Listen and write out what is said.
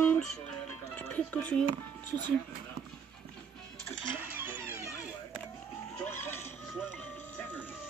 Pickle you.